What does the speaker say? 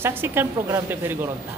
Saksikan program TVRI Gorontalo.